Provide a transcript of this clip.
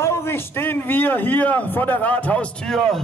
Traurig stehen wir hier vor der Rathaustür.